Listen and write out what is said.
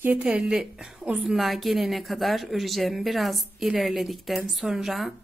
Yeterli uzunluğa gelene kadar öreceğim. Biraz ilerledikten sonra.